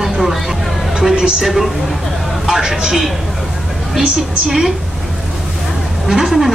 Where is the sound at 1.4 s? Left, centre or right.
Centre.